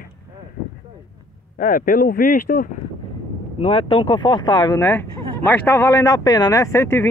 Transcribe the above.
É, pelo visto, não é tão confortável, né? Mas tá valendo a pena, né?